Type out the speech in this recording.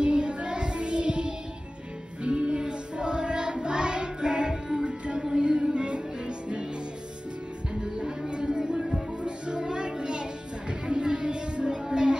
The sea. V is for a viper. For W is nest. And the Latin word for swordfish, Sarpinus with an